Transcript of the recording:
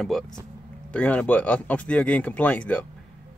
Bucks. 300 bucks. I'm still getting complaints though.